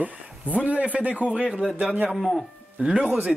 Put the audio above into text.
Vous nous avez fait découvrir dernièrement le rosé.